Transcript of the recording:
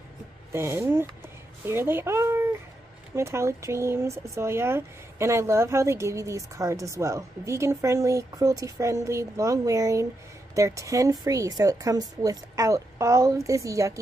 Then here they are, Metallic Dreamzzz Zoya. And I love how they give you these cards as well. Vegan friendly, cruelty friendly, long wearing. They're 10 free, so it comes without all of this yucky